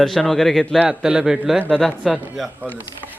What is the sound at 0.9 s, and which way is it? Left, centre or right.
A man's voice, centre.